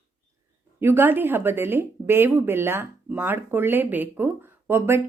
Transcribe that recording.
ಯುಗಾದಿ ಹಬ್ಬದಲ್ಲಿ ಬೇವು ಬೆಲ್ಲ ಮಾಡಿಕೊಳ್ಳೇಬೇಕು. ಒಬ್ಬಟ್ಟು.